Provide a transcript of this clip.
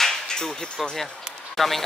Two hippo here coming.